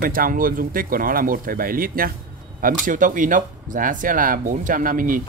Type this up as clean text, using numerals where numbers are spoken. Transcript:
Bên trong luôn, dung tích của nó là 1,7 lít nhá. Ấm siêu tốc inox, giá sẽ là 450.000.